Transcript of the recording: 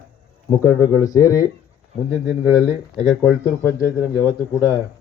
ಮುಖಂಡರುಗಳು ಸೇರಿ ಮುಂದಿನ ದಿನಗಳಲ್ಲಿ, ಯಾಕೆ ಕೊಳ್ತೂರು ಪಂಚಾಯತಿ ನಮ್ಗೆ ಯಾವತ್ತೂ ಕೂಡ.